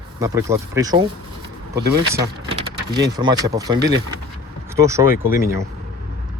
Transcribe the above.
Наприклад, прийшов, подивився, є інформація по автомобілі, хто що і коли міняв.